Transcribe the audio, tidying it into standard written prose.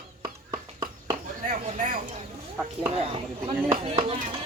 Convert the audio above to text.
ผักเคียงแหละมันเป็นยังไง